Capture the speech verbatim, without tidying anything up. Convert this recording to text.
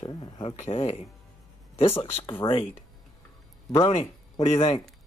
Sure. Okay. This looks great. Brony, what do you think?